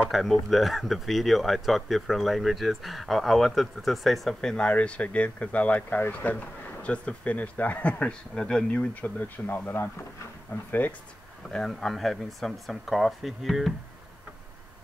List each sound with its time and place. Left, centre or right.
0.1 s speech: centre
4.4 s speech: centre
8.7 s speech: left
11.7 s speech: centre